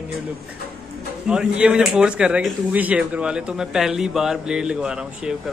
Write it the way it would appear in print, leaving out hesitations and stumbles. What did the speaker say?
New look. और ये मुझे फोर्स कर रहा है कि तू भी शेव करवा ले, तो मैं पहली बार ब्लेड लगवा रहा हूँ, शेव कर।